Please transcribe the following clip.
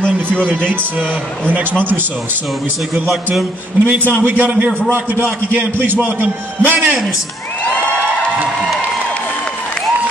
A few other dates in the next month or so. So we say good luck to him. In the meantime, we got him here for Rock the Dock again. Please welcome Matt Anderson.